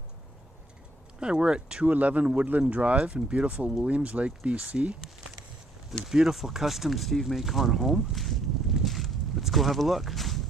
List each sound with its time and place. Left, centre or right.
1.2 s speech: centre
6.0 s speech: centre